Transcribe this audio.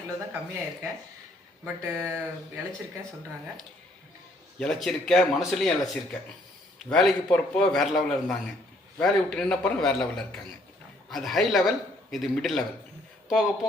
Kilo தான் கம்மியாக இருக்கேன். பட்டு இழைச்சிருக்கேன் சொல்கிறாங்க. இழைச்சிருக்க, மனசுலையும் இழைச்சிருக்க. வேலைக்கு போகிறப்போ வேறு லெவலில் இருந்தாங்க, வேலையை விட்டு நின்னப்புறம் வேறு லெவலில் இருக்காங்க. அது ஹை லெவல், இது மிடில் லெவல். போக போக.